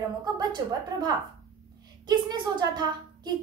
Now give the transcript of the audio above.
का बच्चों पर प्रभाव। किसने सोचा था कि